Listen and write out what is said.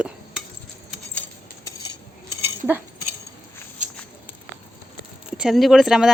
దా. చిరంజీవి కూడా శ్రమ.